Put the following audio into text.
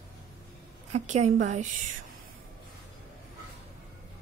Aqui, ó, embaixo.